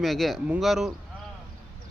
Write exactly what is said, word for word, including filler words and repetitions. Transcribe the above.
ವಿಮೆಗೆ ಮುಂಗಾರು.